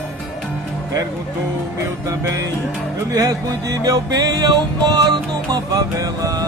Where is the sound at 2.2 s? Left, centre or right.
Right.